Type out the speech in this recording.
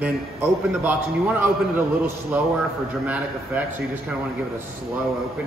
Then open the box, and you want to open it a little slower for dramatic effect, so you just kind of want to give it a slow open.